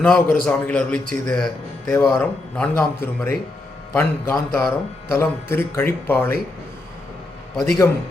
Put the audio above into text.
திருநாவுக்கரசு சுவாமிகள் அருளி செய்த தேவாரம் நான்காம் திருமுறை, பண் காந்தாரம், தலம் திருக்கழிப்பாலை, பதிகம்.